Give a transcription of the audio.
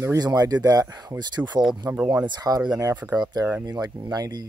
The reason why I did that was twofold. Number one, it's hotter than Africa up there. I mean, like 90